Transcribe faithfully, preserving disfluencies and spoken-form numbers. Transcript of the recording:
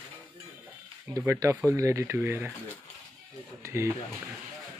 Dupatta full ready to where है। ठीक हो गया।